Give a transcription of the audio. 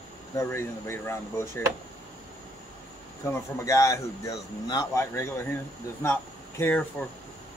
No reason to beat around the bush here. Coming from a guy who does not like regular Hennessy, does not care for